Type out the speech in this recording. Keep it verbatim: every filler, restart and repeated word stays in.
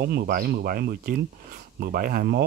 mười bảy, mười bảy, mười chín, mười bảy, hai mươi mốt.